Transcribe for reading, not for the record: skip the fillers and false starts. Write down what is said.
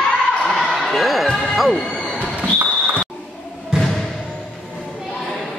Good. Oh.